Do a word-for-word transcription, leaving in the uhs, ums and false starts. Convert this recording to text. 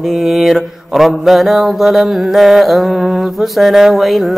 قدير. ربنا ظلمنا أنفسنا وإن.